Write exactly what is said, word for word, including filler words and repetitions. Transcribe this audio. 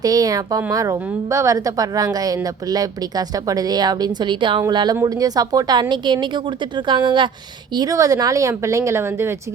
என் அப்பா அம்மா ரொம்ப வருத்தப்படுறாங்க, இந்த பிள்ளை இப்படி கஷ்டப்படுதே அப்படின்னு சொல்லிட்டு. அவங்களால முடிஞ்ச சப்போர்ட்டை அன்றைக்கி என்றைக்கு கொடுத்துட்ருக்காங்கங்க. இருபது நாள் என் பிள்ளைங்களை வந்து வச்சு.